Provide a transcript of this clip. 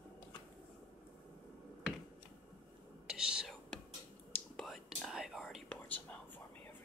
Dish soap, but I already poured some out for me over.